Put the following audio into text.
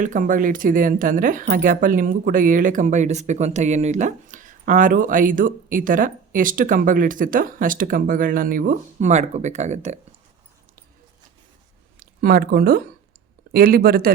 ಕಂಬಗಳು ಇಡ್ಸಿದೆ ಅಂತಂದರೆ ಆ ಗ್ಯಾಪಲ್ಲಿ ನಿಮಗೂ ಕೂಡ 7 ಕಂಬ ಇಡಿಸ್ಬೇಕು ಅಂತ ಏನೂ ಇಲ್ಲ. 6, 5 ಈ ಥರ ಎಷ್ಟು ಕಂಬಗಳು ಇಡ್ಸುತ್ತೋ ಅಷ್ಟು ಕಂಬಗಳನ್ನ ನೀವು ಮಾಡ್ಕೋಬೇಕಾಗತ್ತೆ. ಮಾಡಿಕೊಂಡು ಎಲ್ಲಿ ಬರುತ್ತೆ.